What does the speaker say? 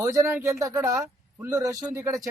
భోజనానికి వెళ్తే అక్కడ ఫుల్ రష్ ఉంది. ఇక్కడ.